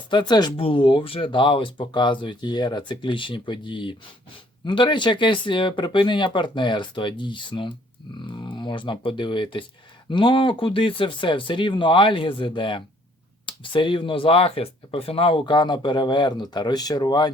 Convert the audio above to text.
Та це ж було вже, да, ось показують Єра, циклічні події. Ну, до речі, якесь припинення партнерства, дійсно, можна подивитись. Ну, куди це все? Все рівно Альгіз іде, все рівно захист, по фіналу Кана перевернута, розчарування.